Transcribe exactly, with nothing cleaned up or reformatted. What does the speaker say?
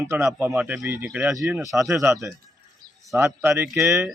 આમંત્રણ આપવા માટે બી નીકળ્યા છીએ અને સાથે સાથે સાત તારીખે.